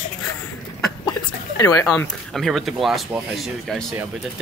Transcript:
What? Anyway, I'm here with the Glass Wolf, as you guys see.